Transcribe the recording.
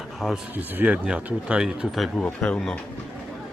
Halski z Wiednia tutaj i tutaj było pełno.